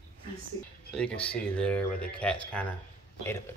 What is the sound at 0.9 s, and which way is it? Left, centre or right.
Speech, centre.